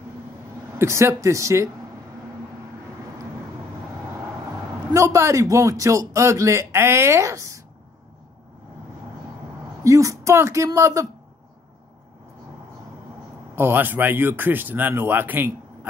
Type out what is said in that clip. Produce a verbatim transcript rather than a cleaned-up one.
Accept this shit. Nobody wants your ugly ass. You funky mother. Oh, that's right. You're a Christian. I know I can't.